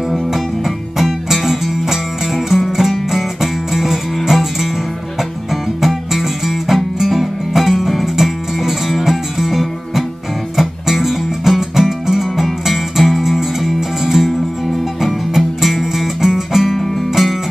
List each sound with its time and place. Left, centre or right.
0.1 s music: centre
15.0 s music: centre